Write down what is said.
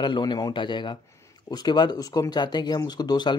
Loan amount आ जाएगा। उसके बाद उसको हम चाहते हैं कि हम उसको 2 साल।